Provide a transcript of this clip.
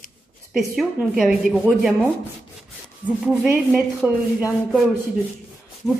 spéciaux, donc avec des gros diamants, vous pouvez mettre du vernicole aussi dessus. Vous